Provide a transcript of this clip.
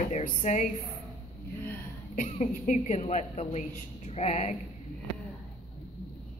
They're safe. You can let the leash drag.